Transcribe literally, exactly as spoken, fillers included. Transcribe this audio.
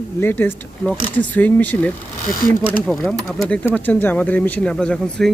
Latest lock stitch sewing মেশিনের একটি important programme. আপনারা দেখতে পাচ্ছেন যে আমাদের এই মেশিনে আমরা যখন সুইং